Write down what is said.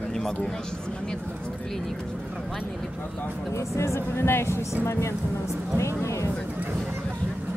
Не могу. Запоминающиеся моменты на выступлении, какие-то провальные либо Есть ли запоминающиеся моменты на выступлении?